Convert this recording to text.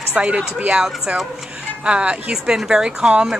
Excited to be out, so he's been very calm and